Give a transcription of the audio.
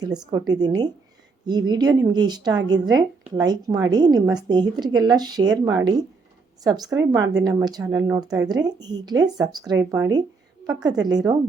ತಿಳಿಸ್ಕೊಟ್ಟಿದ್ದೀನಿ. ಈ ವಿಡಿಯೋ ನಿಮಗೆ ಇಷ್ಟ ಆಗಿದ್ದರೆ ಲೈಕ್ ಮಾಡಿ, ನಿಮ್ಮ ಸ್ನೇಹಿತರಿಗೆಲ್ಲ ಶೇರ್ ಮಾಡಿ. ಸಬ್ಸ್ಕ್ರೈಬ್ ಮಾಡದೆ ನಮ್ಮ ಚಾನಲ್ ನೋಡ್ತಾ ಇದ್ದರೆ ಈಗಲೇ ಸಬ್ಸ್ಕ್ರೈಬ್ ಮಾಡಿ, ಪಕ್ಕದಲ್ಲಿರೋ.